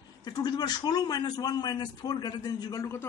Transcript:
Two to the power 16 minus 1 minus 4 greater than equal to কত?